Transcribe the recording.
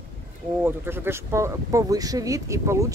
О, тут уже даже повыше вид и получше.